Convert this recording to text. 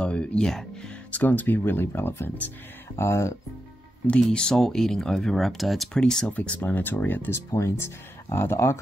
So yeah, it's going to be really relevant. The soul-eating Oviraptor, it's pretty self-explanatory at this point. The